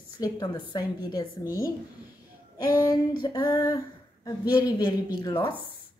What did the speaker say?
Slept on the same bed as me, and a very, very big loss.